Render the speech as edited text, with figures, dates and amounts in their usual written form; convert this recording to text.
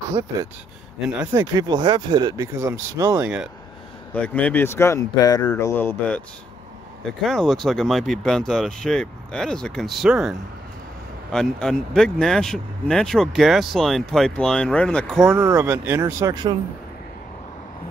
Clip it. And I think people have hit it because I'm smelling it. Like maybe it's gotten battered a little bit. It kind of looks like it might be bent out of shape. That is a concern. A big natural gas line pipeline right in the corner of an intersection.